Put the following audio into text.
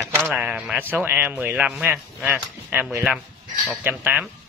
Nó là mã số A15 ha, A15 180.